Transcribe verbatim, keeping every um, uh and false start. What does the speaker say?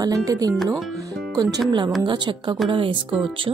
కావాలంటే దీనిలో కొంచెం లవంగా చెక్క కూడా వేసుకోవచ్చు.